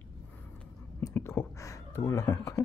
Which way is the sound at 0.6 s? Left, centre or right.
Centre.